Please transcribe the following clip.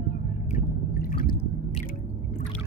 (no speech)